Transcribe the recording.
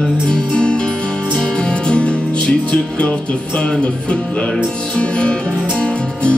She took off to find the footlights.